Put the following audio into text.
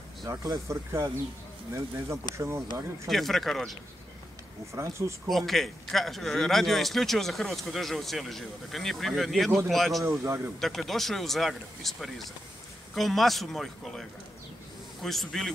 Dakle, Frka, ne znam po čemu on Zagrepčanin. Gdje je Frka rođen? U Francuskoj. Ok, radio je isključivo za Hrvatsku državu cijeli život. Dakle, nije primio nijednu plaću. Proveo u Zagrebu. Dakle, došao je u Zagreb iz Pariza. Kao masu mojih kolega koji su bili